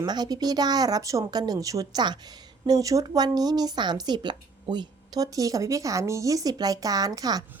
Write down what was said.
มาให้พี่ๆได้รับชมกัน 1 ชุดจ้ะ1ชุดวันนี้มี 30ละอุ้ยโทษทีค่ะพี่ๆขามี 20 รายการค่ะ